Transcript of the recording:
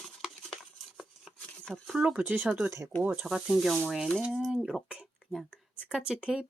그래서 풀로 붙이셔도 되고 저 같은 경우에는 이렇게 그냥 스카치 테이프.